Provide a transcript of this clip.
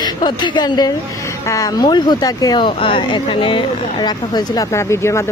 হত্যাকাণ্ডের মূল হোতাকেও এখানে রাখা হয়েছিল। আপনারা ভিডিওর মাধ্যমে।